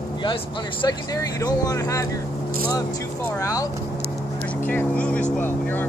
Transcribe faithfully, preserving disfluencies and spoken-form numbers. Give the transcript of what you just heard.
You guys, on your secondary, you don't want to have your glove too far out because you can't move as well when your arm.